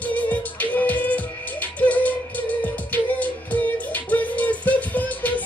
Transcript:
Clean, clean, clean, clean, clean, clean. When you step on the